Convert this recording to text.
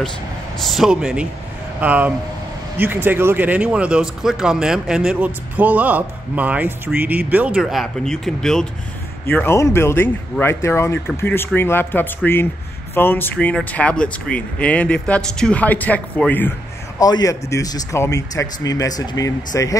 There's so many. You can take a look at any one of those, click on them, and it will pull up my 3D Builder app, and you can build your own building right there on your computer screen, laptop screen, phone screen, or tablet screen. And if that's too high tech for you, all you have to do is just call me, text me, message me, and say, hey,